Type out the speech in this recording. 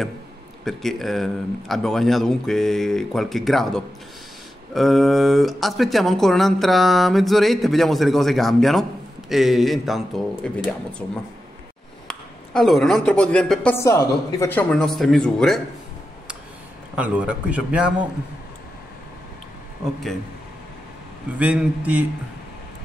Perché abbiamo guadagnato comunque qualche grado. Aspettiamo ancora un'altra mezz'oretta e vediamo se le cose cambiano. E intanto vediamo, insomma. Allora, un altro po' di tempo è passato, rifacciamo le nostre misure. Allora, qui abbiamo, ok, 20.